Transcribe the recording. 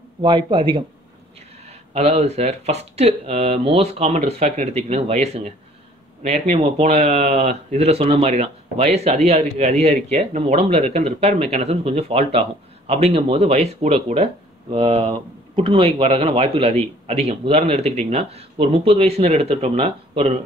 வாய்ப்பு அதிகம்? அதாவது sir, first most common risk factor எடுத்துக்கிட்டீங்கன்னா வயசுங்க. நான் ஏற்கனவே போன இதில் சொன்ன மாதிரி தான், வயசு அதிகரிக்க அதிகரிக்க நம்ம உடம்புல இருக்க அந்த ரிப்பேர் மெக்கானிசம் கொஞ்சம் ஃபால்ட் ஆகும். அப்படிங்கும் போது வயசு கூட கூட புற்றுநோய்க்கு வர்றதுக்கான வாய்ப்புகள் அதிகம். உதாரணம் எடுத்துக்கிட்டிங்கன்னா, ஒரு 30 வயசுனர் எடுத்துட்டோம்னா ஒரு